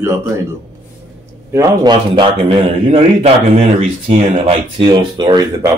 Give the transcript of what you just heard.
Y'all think though? You know, I was watching documentaries. You know, these documentaries tend to like tell stories about